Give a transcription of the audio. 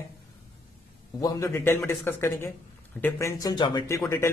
वो हम लोग डिटेल में डिस्कस करेंगे, डिफरेंशियल ज्योमेट्री को डिटेल।